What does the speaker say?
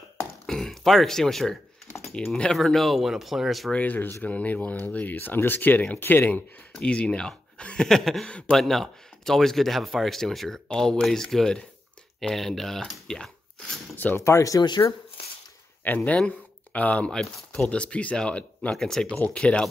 Fire extinguisher. You never know when a Polaris RZR is going to need one of these. I'm just kidding. I'm kidding. Easy now. But no, it's always good to have a fire extinguisher. Always good. And yeah. So fire extinguisher. And then I pulled this piece out. I'm not going to take the whole kit out.